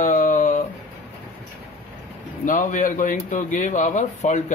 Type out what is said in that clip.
Now we are going to give our fault.